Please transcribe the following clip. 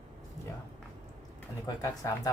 เดี๋ยว อันนี้ค่อยกักสามต่ำ